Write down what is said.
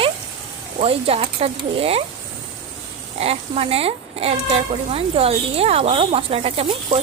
ওই জারটা ধুয়ে এক জার পরিমাণ জল দিয়ে আবারও মশলাটাকে আমি।